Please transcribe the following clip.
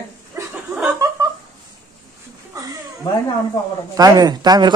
Time.